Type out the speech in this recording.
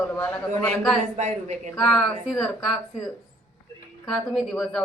मला का दोन तुम्हाला काय ॲम्ब्युलन्स बाहेर उभ्या केल्या. का सीझर का तुम्ही दिवस जाऊ.